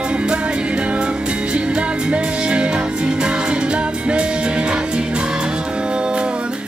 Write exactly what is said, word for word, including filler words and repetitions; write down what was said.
She loves me. She loves me. She loves me.